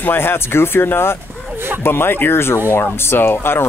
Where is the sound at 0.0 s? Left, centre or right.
Left.